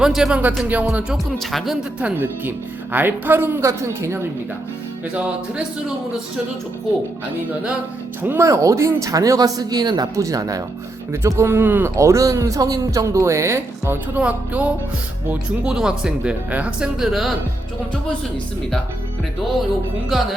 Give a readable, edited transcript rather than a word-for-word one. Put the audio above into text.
번째 방 같은 경우는 조금 작은 듯한 느낌, 알파룸 같은 개념입니다. 그래서 드레스룸으로 쓰셔도 좋고 아니면은 정말 어린 자녀가 쓰기에는 나쁘진 않아요. 근데 조금 어른 성인 정도의 초등학교 뭐 중고등학생들, 학생들은 조금 좁을 수는 있습니다. 그래도 이 공간을